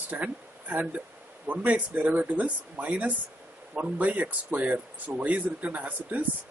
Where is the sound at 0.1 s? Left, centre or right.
Right.